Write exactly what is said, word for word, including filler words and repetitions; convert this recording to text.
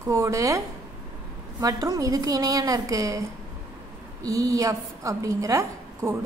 கோடு மற்றும் இதுக்கு இணையான இருக்குது இஎஃப் அப்படிங்கிற கோடு.